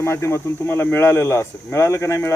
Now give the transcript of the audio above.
माध्यमातून तुम्हाला मिळालेलं असेल, मिळालं का नाही मिळालं?